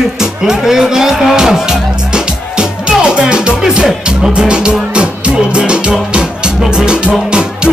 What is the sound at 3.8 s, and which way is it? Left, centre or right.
Speech, centre.